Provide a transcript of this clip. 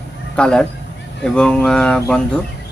Colour এবং গন্ধ।